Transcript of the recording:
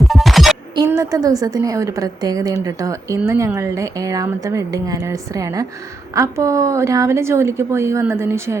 ഇന്നത്തെ ദിവസത്തിന് ഒരു പ്രത്യേകതയുണ്ട് കേട്ടോ. ഇന്ന് ഞങ്ങളുടെ 7ാമത്തെ വെഡ്ഡിങ് ആനിവേഴ്സറിയാണ്. അപ്പോൾ രാവിലെ ജോലിക്ക് പോയി വന്നതിന് ശേഷം.